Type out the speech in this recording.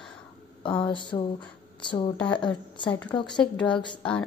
So cytotoxic drugs are